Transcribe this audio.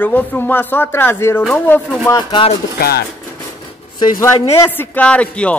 Eu vou filmar só a traseira, eu não vou filmar a cara do cara. Vocês vai nesse cara aqui, ó.